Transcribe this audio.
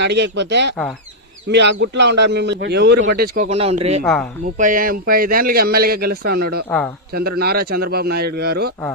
అడిగకపోతే మీ ఆ గుట్లో ఉండారు, మిమ్మల్ని ఎవరు పట్టించుకోకుండా ఉండరు. 35 ఏళ్ళకి ఎమ్మెల్యేగా గెలుస్తా ఉన్నాడు నారా చంద్రబాబు నాయుడు గారు.